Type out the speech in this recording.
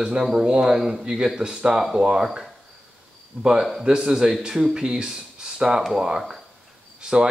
Number one, you get the stop block, but this is a two-piece stop block. So I